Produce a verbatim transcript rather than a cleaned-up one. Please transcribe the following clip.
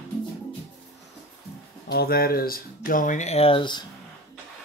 All that is going as